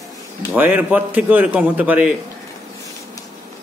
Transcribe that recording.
ভয়ের পর থেকেও এরকম হতে পারে।